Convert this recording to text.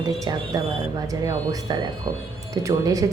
চাকদা বাজারের অবস্থা দেখো। তো চলে এসেছি।